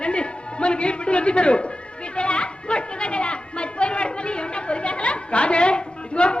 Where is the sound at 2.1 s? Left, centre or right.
Left.